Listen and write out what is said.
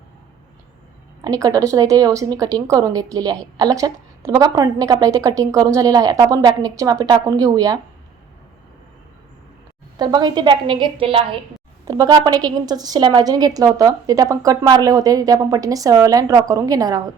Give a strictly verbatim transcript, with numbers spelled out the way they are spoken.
आणि कटोरीसुद्धा इथे व्यवस्थित मी कटिंग करून घेतलेली आहे. आलं लक्षात? तर बघा, फ्रंट नेक आपला इथे कटिंग करून झालेला आहे. आता आपण बॅक नेकची मापी टाकून घेऊया. तर बघा, इथे बॅक नेक घेतलेला आहे. तर बघा, आपण एक एक इंचाचं शिलाई मार्जिन घेतलं होतं, तिथे आपण कट मारले होते, तिथे आपण पट्टीने सरळ लाईन ड्रॉ करून घेणार आहोत.